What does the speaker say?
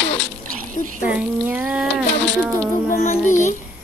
Banyak Tutup mandi.